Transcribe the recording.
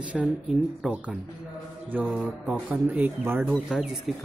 इन token, जो token एक bird होता है जिसकी।